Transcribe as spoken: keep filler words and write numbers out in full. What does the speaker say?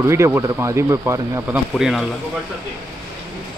ஒரு வீடியோ போட்டிருப்பேன், அதையும் போய் பாருங்கள், அப்போ தான் புரியும் நல்லா.